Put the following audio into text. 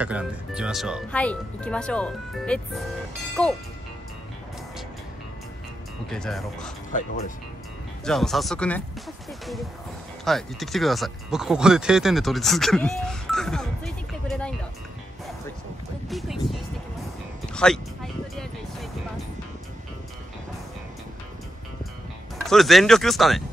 画なんで行きましょう。はい、行きましょう。 Let's go。 OK、じゃあやろうか。はい、わかりました。じゃあもう早速ね。走ってっていいですか？はい、行ってきてください。僕ここで定点で撮り続けるんで。ついてきてくれないんだ。はい、ピーク一周してきます。はい。はい、とりあえず一周行きます。それ全力っすかね。